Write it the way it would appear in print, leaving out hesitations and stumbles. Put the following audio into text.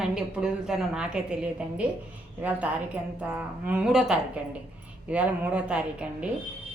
అండి. ఎప్పుడు వదులుతానో నాకే తెలియదండి. ఇవాళ తారీఖు ఎంత? 3వ తారీఖు అండి. ఇవాళ 3వ తారీఖు అండి.